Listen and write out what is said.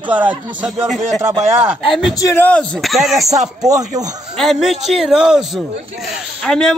Caralho, tu não sabia a hora que eu ia trabalhar? É mentiroso! Pega essa porra que eu... É mentiroso! A minha